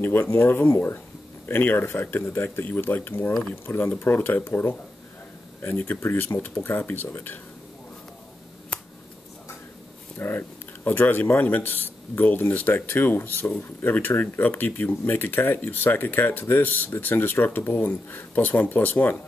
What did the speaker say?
You want more of them, or any artifact in the deck that you would like more of, you put it on the prototype portal, and you could produce multiple copies of it. Alright, Eldrazi Monument's gold in this deck too, so every turn upkeep you make a cat, you sack a cat to this, it's indestructible and +1/+1.